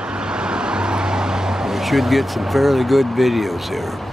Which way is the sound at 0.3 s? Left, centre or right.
Right.